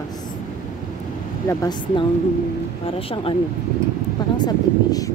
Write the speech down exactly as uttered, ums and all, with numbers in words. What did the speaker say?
Labas ng, para siyang ano, parang subdivision.